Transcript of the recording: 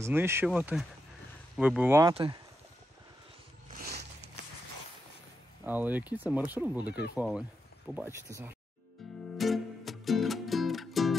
Знищувати, вибивати. Але який це маршрут буде кайфовий? Побачите зараз.